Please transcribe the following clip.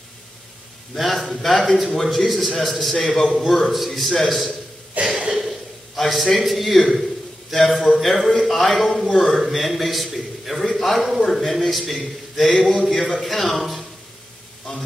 Matthew, back into what Jesus has to say about words. He says, I say to you that for every idle word men may speak, every idle word men may speak, they will give account on the